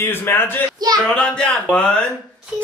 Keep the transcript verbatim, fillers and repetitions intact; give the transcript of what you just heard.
Use magic? Yeah. Throw it on Dad. One, two.